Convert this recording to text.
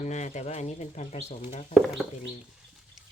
นาแต่ว่าอันนี้เป็นพันธุ์ผสมแล้วเขาทำเป็น